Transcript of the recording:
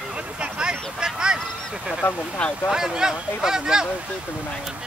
แต่ตอนผมถ่ายก็กรุณาเอ้ยตอนผมลงก็ชื่อกรุณา